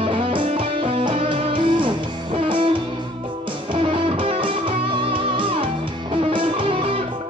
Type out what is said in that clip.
(no speech)